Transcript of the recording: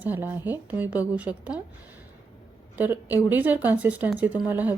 झाला आहे, तुम्ही बघू शकता. तर एवढी जर कन्सिस्टन्सी तुम्हाला हवी.